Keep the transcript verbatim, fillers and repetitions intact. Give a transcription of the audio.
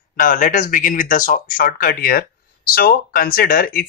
Now let us begin with the so- shortcut here. So consider if